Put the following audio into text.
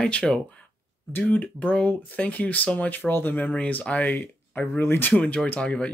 Kaicho, dude, bro, thank you so much for all the memories. I really do enjoy talking about